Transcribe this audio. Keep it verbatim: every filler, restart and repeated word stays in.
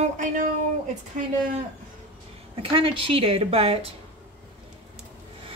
I know it's kinda, I kinda cheated, but